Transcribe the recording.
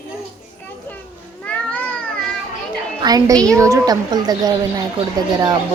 And ఈరోజు temple దగ్గర వినాయకుడి దగ్గర.